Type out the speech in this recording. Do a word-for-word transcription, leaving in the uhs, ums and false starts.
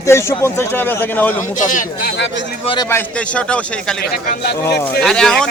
তেইশশো পঞ্চাশ টাকা বেচা কিনা হলো মোটা দিকে। টাকা বেচলি পরে বাইশ তেইশশোটাও সেই কালি। আর এখন।